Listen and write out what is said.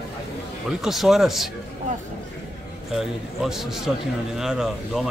Koliko su orasi? Evo ljudi, 800 dinara.